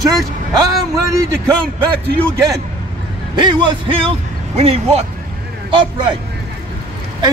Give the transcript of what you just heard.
Church, I'm ready to come back to you again. He was healed when he walked upright. And